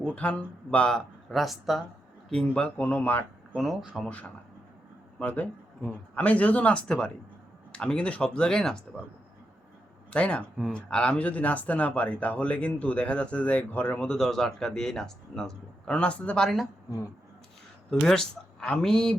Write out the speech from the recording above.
উঠান বা রাস্তা কিংবা কোনো মাঠ কোনো সমস্যা না। বুঝলে? আমি যেহেতু নাচতে পারি, আমি কিন্তু সব জায়গায় নাচতে পারবো, তাই না? আর আমি যদি নাচতে না পারি তাহলে কিন্তু দেখা যাচ্ছে যে ঘরের মধ্যে দরজা আটকা দিয়েই নাচবো, কারণ নাচতে তো পারি না। তো ভিউয়ার্স, আমি